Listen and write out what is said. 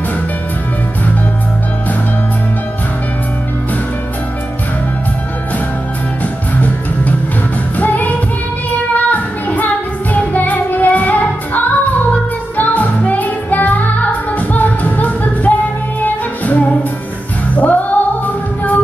Play Candy Rodney, have you seen them yet? Oh, with this old face down, the Benny and the Jets. Oh, the